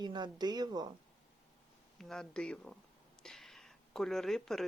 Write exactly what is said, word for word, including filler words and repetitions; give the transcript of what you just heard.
І на диво, на диво, кольори.